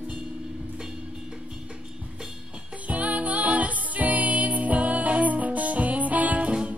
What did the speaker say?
Drive on the streets 'cause she's not.